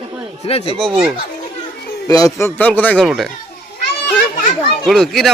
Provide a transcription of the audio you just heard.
চিনেছি বাবু। তোর কোথায় ঘর বটে? কি নাম?